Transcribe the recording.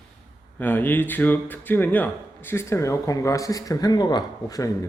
이 집 특징은요, 시스템 에어컨과 시스템 행거가 옵션입니다.